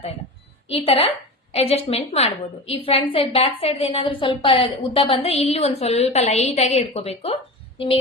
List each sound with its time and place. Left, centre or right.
0.7 s a woman's voice: left